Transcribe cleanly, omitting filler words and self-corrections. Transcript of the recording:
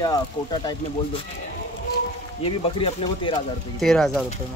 या कोटा टाइप में बोल दो। ये भी बकरी अपने को 13,000 रुपये की। 13,000 रुपये में।